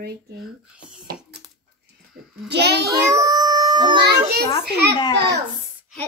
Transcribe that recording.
Breaking. Jam. Oh, shopping bags.